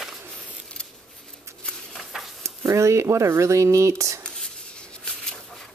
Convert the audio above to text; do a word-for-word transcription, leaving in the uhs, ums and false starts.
Really, what a really neat